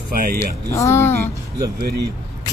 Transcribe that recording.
Fire, yeah. This is a very.